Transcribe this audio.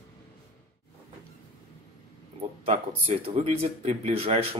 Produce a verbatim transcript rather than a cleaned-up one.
Вот так вот все это выглядит при ближайшем.